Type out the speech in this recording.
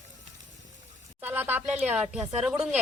चला आता आपल्याला ठेसा रगडून घ्यायचा.